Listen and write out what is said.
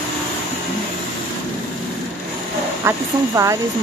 Aqui são vários.